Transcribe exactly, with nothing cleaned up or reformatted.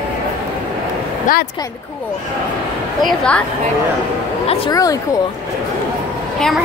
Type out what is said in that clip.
That's kind of cool. Look at that. Oh, yeah. That's really cool. Hammer.